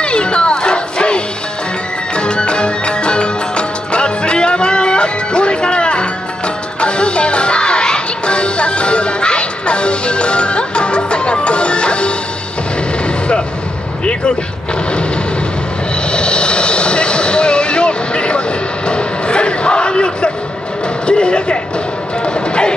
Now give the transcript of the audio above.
行こう。祭り山はこれからだ。乙女はにかんざし揺らし、祭り人の花咲かせ。さあ行こうか。せっかくのようよく見にまで。網を砕き切り開け。